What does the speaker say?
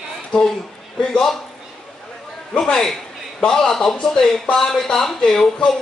Thùng quyên góp. Lúc này đó là tổng số tiền 38 triệu.